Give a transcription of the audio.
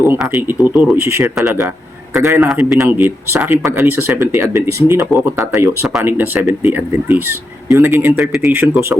Yung aking ituturo, isi-share talaga, kagaya ng aking binanggit, sa aking pag-alis sa Seventh-day Adventist, hindi na po ako tatayo sa panig ng Seventh-day Adventist. Yung naging interpretation ko sa